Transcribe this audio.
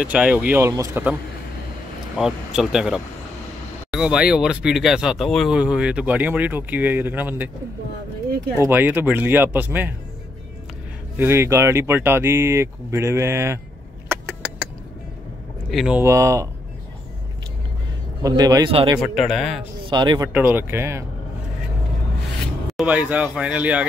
चाय होगी ऑलमोस्ट ख़त्म और चलते हैं फिर अब। देखो भाई ओवर स्पीड का ऐसा आता। ओए होए होए, ये तो गाड़ियाँ बड़ी ठोकी हुई है, ये देखना बंदे। ओ भाई ये तो भिड़ लिया आपस में, जैसे गाड़ी पलटा दी, एक भिड़े हुए हैं इनोवा। बंदे भाई सारे फट्टड़ हैं, सारे फट्टड़ हो रखे हैं। तो भाई साहब फाइनली आ गए।